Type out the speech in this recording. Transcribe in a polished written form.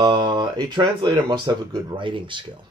A translator must have a good writing skill.